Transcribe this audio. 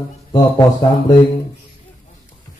Ke pos kamling.